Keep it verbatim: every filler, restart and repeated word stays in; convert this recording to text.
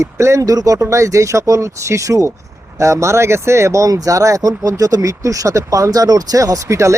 Plane দুর্ঘটনায় যেই সকল শিশু মারা গেছে এবং যারা এখন পর্যন্ত মৃত্যুর সাথে পাঞ্জা নড়ছে হসপিটালে।